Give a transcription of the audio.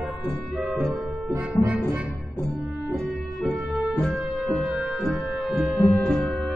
(no speech)